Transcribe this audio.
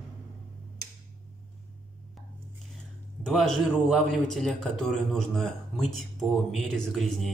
Два жироулавливателя, которые нужно мыть по мере загрязнения.